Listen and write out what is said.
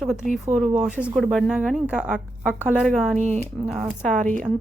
ఒక 3-4 వాషెస్ కూడా పడినా కానీ ఇంకా ఆ కలర్ కానీ ఆ శారీ.